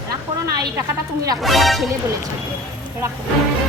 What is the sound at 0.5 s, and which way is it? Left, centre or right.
Speech, right.